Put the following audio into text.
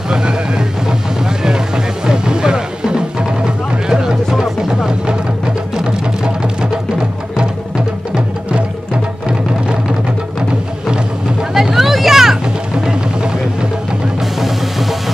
Hallelujah!